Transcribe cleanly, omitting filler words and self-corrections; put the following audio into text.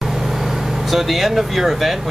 So at the end of your event,